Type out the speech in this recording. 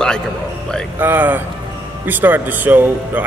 Like, we started the show, the